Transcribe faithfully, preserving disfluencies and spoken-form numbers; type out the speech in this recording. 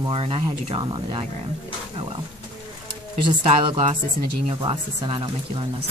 And I had you draw them on the diagram. Oh well. There's a styloglossus and a genioglossus, and I don't make you learn those.